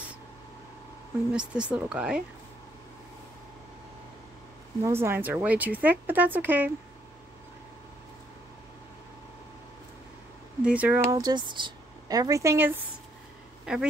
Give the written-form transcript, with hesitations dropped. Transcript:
We missed this little guy. And those lines are way too thick, but that's okay. These are all just, everything is